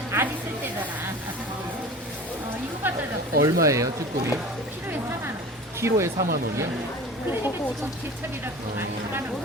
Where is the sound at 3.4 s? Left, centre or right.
Right.